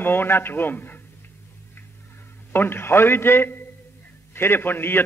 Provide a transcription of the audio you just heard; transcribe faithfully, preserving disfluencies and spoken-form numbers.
Monat rum. Und heute telefoniert.